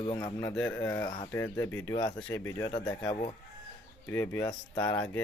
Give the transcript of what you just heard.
এবং আপনাদের হাটের যে ভিডিও আছে সেই ভিডিওটা দেখাবো। প্রিয় ভিউয়ার্স, তার আগে।